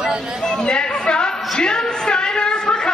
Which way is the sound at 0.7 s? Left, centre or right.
Left.